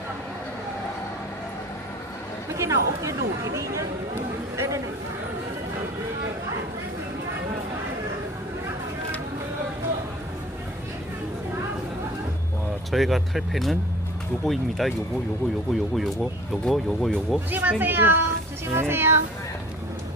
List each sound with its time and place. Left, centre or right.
2.6 s speech: right
12.9 s speech: centre
16.5 s speech: centre
17.5 s speech: right